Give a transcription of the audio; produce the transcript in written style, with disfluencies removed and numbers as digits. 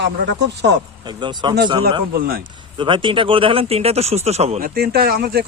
আমরা খুব সফট, একদম সফট, কোনো ঝোলা কম্বল নাই। তো ভাই তিনটা গরু দেখালেন, তিনটাই তো সুস্থ সবল। তিনটা আমার যে।